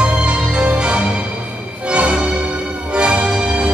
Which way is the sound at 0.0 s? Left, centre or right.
Right.